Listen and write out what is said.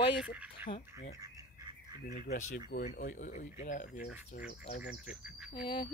Why is it? Huh? Yeah. They've been aggressive, going, oi, oi, oi, get out of here, so I want it. Yeah.